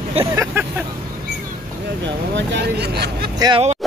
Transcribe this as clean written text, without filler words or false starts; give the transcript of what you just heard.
Ya, wawancara ini. Ya.